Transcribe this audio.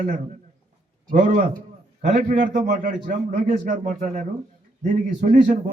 గౌరవ కలెక్టర్ గారితో మాట్లాడించినాం, లోకేష్ గారు మాట్లాడారు. దీనికి సొల్యూషన్.